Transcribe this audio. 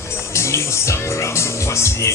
Ним за правду во сне.